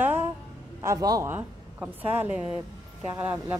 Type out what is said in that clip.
Avant, hein, comme ça, faire la.